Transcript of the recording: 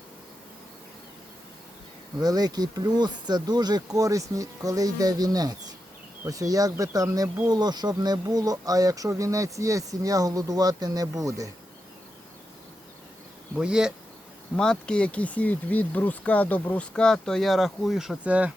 Великий плюс, це дуже корисні, коли йде вінець. Ось як би там не було, щоб не було, а якщо вінець є, сім'я голодувати не буде. Бо є матки, які сіють від бруска до бруска, то я рахую, що це.